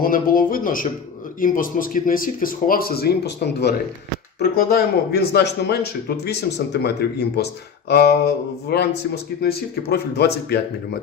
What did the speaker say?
Не було видно, щоб імпост москітної сітки сховався за імпостом дверей. Прикладаємо, він значно менший, тут 8 см імпост, а в рамці москітної сітки профіль 25 мм.